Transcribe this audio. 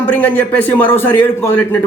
అని చెప్పేసి మరోసారి ఏడుపు మొదలెట్టినటువంటి.